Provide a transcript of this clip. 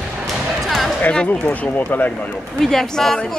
Ez az utolsó volt a legnagyobb. Ügyes volt.